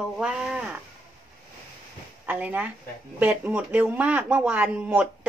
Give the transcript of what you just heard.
ว่า อะไรนะ แบตหมดเร็วมากเมื่อวานหมด